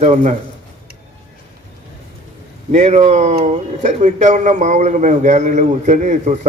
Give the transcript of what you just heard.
ఉన్నారు. నేను సరే వింటా ఉన్నా, మామూలుగా మేము గ్యాలరీలో కూర్చొని చూస్తా.